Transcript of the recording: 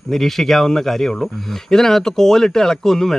നിരീക്ഷിക്കാവുന്ന കാര്യമുള്ളൂ. ഇതിനകത്ത് കോലിട്ട് ഇളക്കൊന്നും.